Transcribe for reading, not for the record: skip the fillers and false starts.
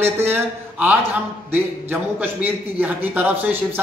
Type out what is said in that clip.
लेते हैं। आज हम जम्मू कश्मीर की यहाँ की तरफ से शिव।